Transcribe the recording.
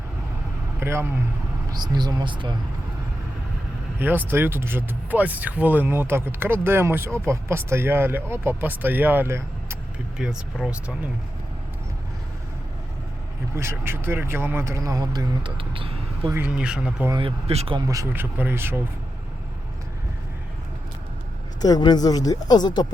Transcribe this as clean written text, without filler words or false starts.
Прям снизу моста. Я стою тут вже 20 хвилин, ну отак от крадемось, опа, постояли, опа, постояли. Піпець просто, ну. І пише 4 км на годину, та тут повільніше, напевно, я б пішком би швидше перейшов. Так, блін, завжди. А зато.